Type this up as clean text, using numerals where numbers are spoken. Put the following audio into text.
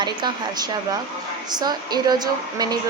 Harika Harsha blog. So ఈరోజు mini.